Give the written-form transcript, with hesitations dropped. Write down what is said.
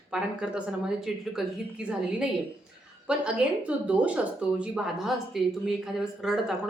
पारायण करत असताना माझी चिडचिड कधी इतकी झालेली नाही आहे. पण अगेन जो दोष असतो, जी बाधा असते, तुम्ही एखाद्या वेळेस रडता.